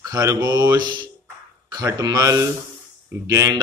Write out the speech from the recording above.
खरगोश, खटमल, गेंडा।